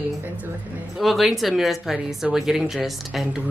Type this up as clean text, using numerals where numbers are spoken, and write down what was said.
Fancy, what's your name? We're going to Amira's party, so we're getting dressed and